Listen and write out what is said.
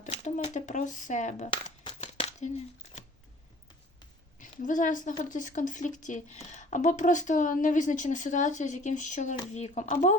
Думайте про себе. Ви зараз знаходитесь в конфлікті, або просто невизначена ситуація з якимось чоловіком, або